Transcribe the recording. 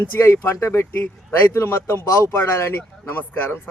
మంచిగా ఈ పంట పెట్టి రైతులు మొత్తం బాగుపడాలని నమస్కారం.